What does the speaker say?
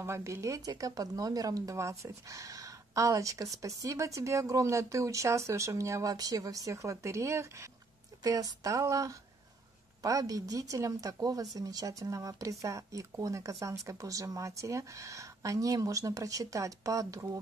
Билетика под номером 20. Аллочка, спасибо тебе огромное. Ты участвуешь у меня вообще во всех лотереях. Ты стала победителем такого замечательного приза иконы Казанской Божьей Матери. О ней можно прочитать подробно.